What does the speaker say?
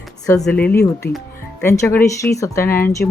सजलेली होती. त्यांच्याकडे श्री सत्यनारायणाची.